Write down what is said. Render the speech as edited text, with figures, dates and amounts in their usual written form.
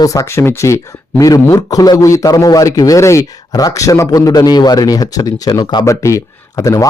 సాక్ష్యమిచ్చి, మీరు మూర్ఖులగు ఈ తరము వారికి వేరై రక్షణ పొందుడని వారిని హెచ్చరించాను. కాబట్టి అతని.